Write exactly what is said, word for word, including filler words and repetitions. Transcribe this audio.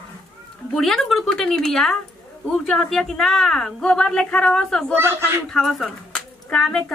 बुढ़िया न बुड़कुटनी बिया, उ चाहतिया कि ना गोबर लेखा रहो सब, गोबर खाली उठावसन कामे।